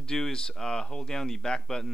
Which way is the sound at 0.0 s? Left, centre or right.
Centre.